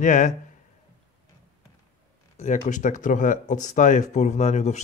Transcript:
Nie. Jakoś tak trochę odstaje w porównaniu do